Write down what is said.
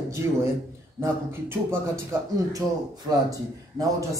Jiwe na kukitupa katika mto Frati, nao.